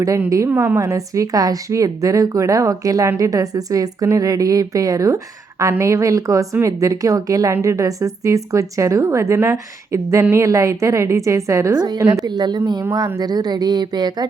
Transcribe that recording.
చూడండి, మా మనస్వి, కాశ్వి ఇద్దరు కూడా ఒకేలాంటి డ్రెస్సెస్ వేసుకుని రెడీ అయిపోయారు. అన్నయ్య వీళ్ళ కోసం ఇద్దరికి ఒకేలాంటి డ్రెస్సెస్ తీసుకొచ్చారు. వదిన ఇద్దరిని ఇలా అయితే రెడీ చేశారు. ఇలా పిల్లలు మేము అందరూ రెడీ అయిపోయాక.